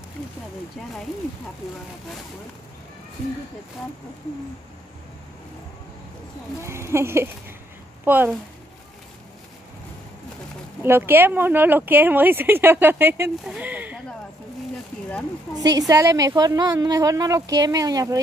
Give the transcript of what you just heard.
De echar ahí, rápido va a agarrar fuego. 5 quetzales, pues. Por lo quemo, no lo quemo, dice doña Florinda. Sí, sale mejor, no, mejor no lo queme, doña Florinda.